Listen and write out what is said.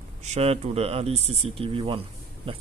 Share to the Ali CCTV 1.